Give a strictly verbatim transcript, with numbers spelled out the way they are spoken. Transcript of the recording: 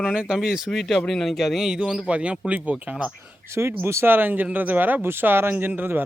உடனே தம்பி ஸ்வீட்டு அப்படின்னு நினைக்காதீங்க. இது வந்து பார்த்தீங்கன்னா புளிப்பு, ஓகேங்களா? ஸ்வீட் புஷ் ஆரஞ்சுன்றது வேறு, புஷ் ஆரஞ்சுன்றது வேறு.